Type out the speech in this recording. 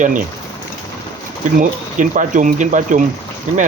ยนนี่ กินหมู กินปลาจุ่ม กินปลาจุ่ม กินแม่